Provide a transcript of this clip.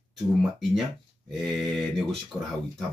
Turuma 4, nĩ ũgũcikora hau.